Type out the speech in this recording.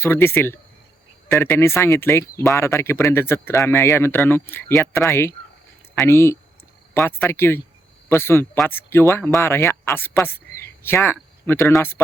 दिसेल. तर त्यांनी सांगितलं आहे 12 तारखेपर्यंत जत्रा या मित्रांनो यात्रा आहे आणि 5 तारखेपासून 5 किंवा 12 ह्या आसपास, ह्या मित्रांनो आसपास.